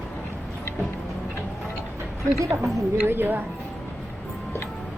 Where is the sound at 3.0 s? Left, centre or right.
Right.